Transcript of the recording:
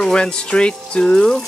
Went straight to